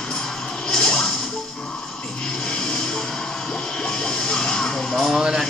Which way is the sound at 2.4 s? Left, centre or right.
Centre.